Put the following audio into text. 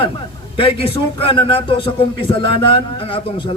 Kay gisuka na nato sa kumpisalanan ang atong sala.